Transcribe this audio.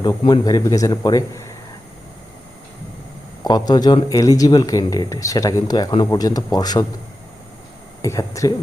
Document ভেরিফিকেশানের পরে কতজন eligible candidate সেটা কিন্তু এখনও পর্যন্ত পর্ষদ এক্ষেত্রে।